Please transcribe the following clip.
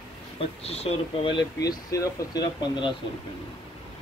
2500 रुपये वाले पीस सिर्फ और सिर्फ 1500 रुपये में।